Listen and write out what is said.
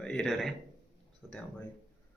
Error आहे. So त्यामुळे.